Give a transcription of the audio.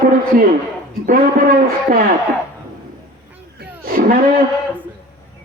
করেছি বড় বড় ওস্তাদ। সাড়ে।